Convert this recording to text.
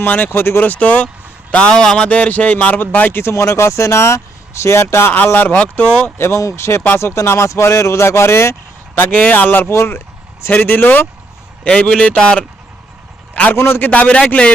মানে ক্ষতিগ্রস্ত। তাও আমাদের সেই মারফত ভাই কিছু মনে করছে না, সে একটা আল্লাহর ভক্ত এবং সে পাঁচ ওয়াক্ত নামাজ পড়ে, রোজা করে, তাকে আল্লাহর উপর ছেড়ে দিল। এই বলে তার আর কোনো কি দাবি রাখলে?